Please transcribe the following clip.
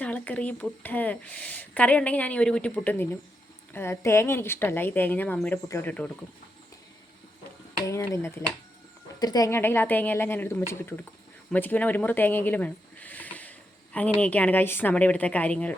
ചാളക്കറി, പുട്ട്. കറി ഉണ്ടെങ്കിൽ ഞാൻ ഈ ഒരു കുറ്റി പുട്ടും തിന്നും. തേങ്ങ എനിക്കിഷ്ടമല്ല. ഈ തേങ്ങ ഞാൻ മമ്മിയുടെ പുട്ടിലോട്ട് ഇട്ട് കൊടുക്കും. തേങ്ങ ഞാൻ തിന്നത്തില്ല. ഇത്തിരി തേങ്ങ ഉണ്ടെങ്കിൽ ആ തേങ്ങയെല്ലാം ഞാനെടുത്ത് ഉമ്മച്ചിക്ക് ഇട്ട് കൊടുക്കും. ഉമ്മച്ചിക്ക് പിന്നെ ഒരു മുറി തേങ്ങയെങ്കിലും വേണം. അങ്ങനെയൊക്കെയാണ് ഗൈസ് നമ്മുടെ ഇവിടുത്തെ കാര്യങ്ങൾ.